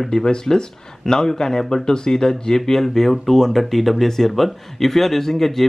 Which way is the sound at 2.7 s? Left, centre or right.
Centre.